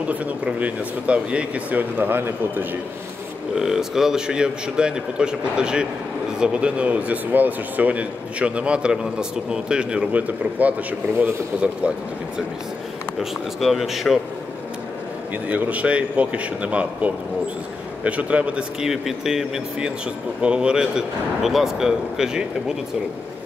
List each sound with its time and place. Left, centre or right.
0.1 s speech: centre
3.5 s speech: centre
13.2 s speech: centre
15.4 s speech: centre